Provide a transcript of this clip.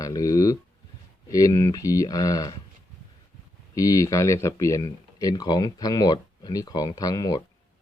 หรือ NPR P การเรียงสับเปลี่ยน N ของทั้งหมด อันนี้ของทั้งหมด